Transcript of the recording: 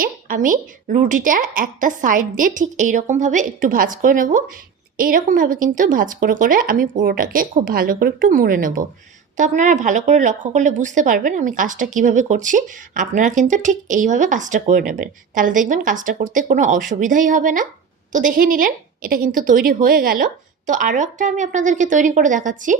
আমি রুটিটা একটা সাইড দিয়ে ঠিক এইরকমভাবে একটু ভাঁজ করে নেব। এইরকমভাবে কিন্তু ভাঁজ করে করে আমি পুরোটাকে খুব ভালো করে একটু মুড়ে নেব। তো আপনারা ভালো করে লক্ষ্য করলে বুঝতে পারবেন আমি কাজটা কিভাবে করছি। আপনারা কিন্তু ঠিক এইভাবে কাজটা করে নেবেন, তাহলে দেখবেন কাজটা করতে কোনো অসুবিধাই হবে না। তো দেখে নিলেন, এটা কিন্তু তৈরি হয়ে গেল। তো আরও একটা আমি আপনাদেরকে তৈরি করে দেখাচ্ছি।